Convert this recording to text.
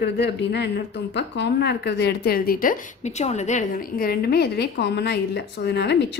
இருக்கிறது அப்படின்னா என்ன அர்த்தம்ப்பா? காமனாக இருக்கிறத எடுத்து எழுதிட்டு மிச்சம் உள்ளதை எழுதணும். இங்கே ரெண்டுமே எதுலேயும் காமனாக இல்லை. ஸோ அதனால மிச்சம்.